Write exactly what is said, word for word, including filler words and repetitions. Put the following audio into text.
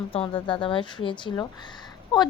তোমাদের দাদাভাই শুয়েছিল। ও।